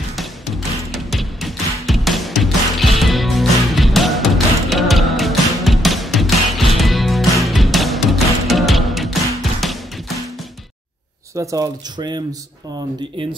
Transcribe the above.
So that's all the trims on the inside.